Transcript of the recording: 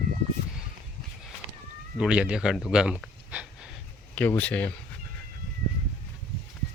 ડોળિયા દેખાડતું ગામ કેવું છે એમ.